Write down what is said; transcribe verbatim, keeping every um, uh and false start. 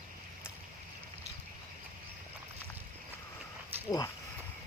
Wah.